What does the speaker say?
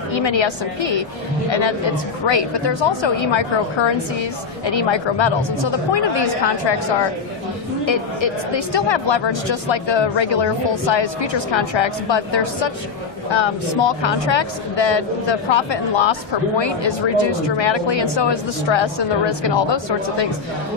E-mini S&P, and it's great. But there's also eMicro currencies and eMicro metals. And so the point of these contracts are, they still have leverage just like the regular full-size futures contracts, but they're such small contracts that the profit and loss per point is reduced dramatically, and so is the stress and the risk and all those sorts of things.